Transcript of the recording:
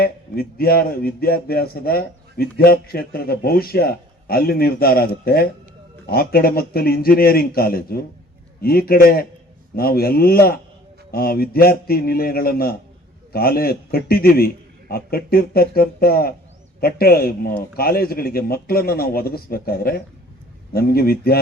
ವಿದ್ಯಾಭ್ಯಾಸದ ವಿದ್ಯಾಕ್ಷೇತ್ರದ ಭವಿಷ್ಯ ಅಲ್ಲಿ ನಿರ್ಧಾರ ಆಗುತ್ತೆ. ಆ ಕಡೆ ಮಕ್ಕಳಲ್ಲಿ ಇಂಜಿನಿಯರಿಂಗ್ ಕಾಲೇಜು, ಈ ಕಡೆ ನಾವು ಎಲ್ಲ ವಿದ್ಯಾರ್ಥಿ ನಿಲಯಗಳನ್ನು ಕಟ್ಟಿದ್ದೀವಿ. ಆ ಕಟ್ಟಿರ್ತಕ್ಕಂಥ ಕಾಲೇಜುಗಳಿಗೆ ಮಕ್ಕಳನ್ನು ನಾವು ಒದಗಿಸ್ಬೇಕಾದ್ರೆ ನಮಗೆ.